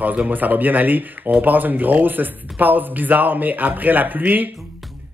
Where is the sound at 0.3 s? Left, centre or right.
Right.